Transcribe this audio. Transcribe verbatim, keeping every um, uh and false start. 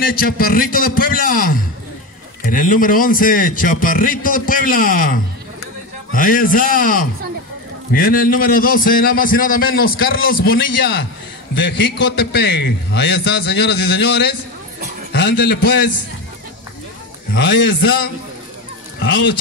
Chaparrito de Puebla. En el número once, Chaparrito de Puebla. Ahí está. Viene el número doce, nada más y nada menos, Carlos Bonilla de Xicotepec. Ahí está, señoras y señores. Ándele pues. Ahí está. Vamos.